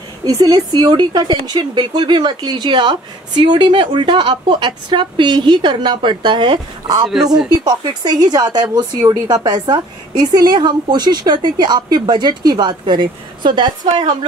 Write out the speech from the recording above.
इसीलिए सीओडी का टेंशन बिल्कुल भी मत लीजिए आप। सीओडी में उल्टा आपको एक्स्ट्रा पे ही करना पड़ता है, आप लोगों की पॉकेट से ही जाता है वो सीओडी का पैसा। इसीलिए हम कोशिश करते हैं कि आपके बजट की बात करें। So that's why हम लोग।